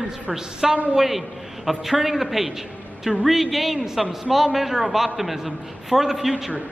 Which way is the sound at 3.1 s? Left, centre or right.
Right.